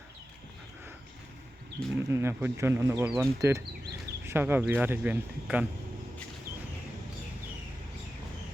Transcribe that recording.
Pujjo Nandopal Bhanter Sakha Bihar iben ekkan.